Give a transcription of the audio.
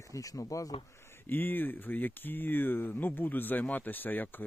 Технічну базу, і які, ну, будуть займатися як.